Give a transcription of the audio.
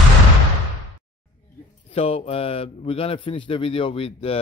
So we're gonna finish the video with